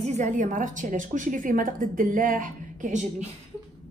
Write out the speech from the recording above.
عزيزه عليا، ما عرفتش علاش، كلشي اللي فيه مذاق الدلاح كيعجبني.